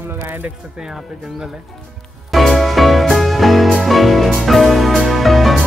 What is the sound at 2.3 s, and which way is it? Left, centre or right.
Music, centre.